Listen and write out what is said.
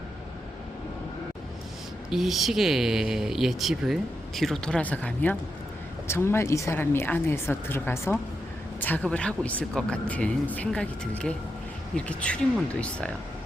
이 시계의 집을 뒤로 돌아서 가면 정말 이 사람이 안에서 들어가서 작업을 하고 있을 것 같은 생각이 들게 이렇게 출입문도 있어요.